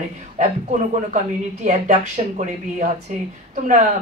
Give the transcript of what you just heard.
কোনো কোনো community abduction করে বিয়ে আছে। তোমরা।